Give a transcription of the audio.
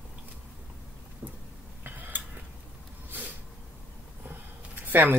Family.